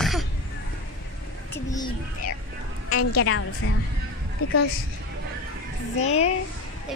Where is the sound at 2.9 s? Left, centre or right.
Left.